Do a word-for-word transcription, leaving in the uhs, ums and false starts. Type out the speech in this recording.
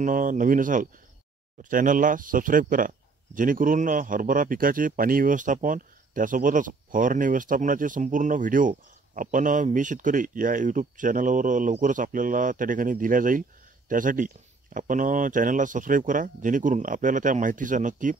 नवीन असाल तर चॅनलला सबस्क्राईब करा, जेणेकरून हरभरा पिकाचे पाणी व्यवस्थापन त्यासोबतच फवारणी व्यवस्थापनाचे संपूर्ण व्हिडिओ आपण मी शेतकरी या यूट्यूब चॅनलवर लवकरच आपल्याला त्या ठिकाणी दिल्या जाईल. त्यासाठी आपण चॅनलला सबस्क्राईब करा, जेणेकरून आपल्याला त्या माहितीचा नक्की.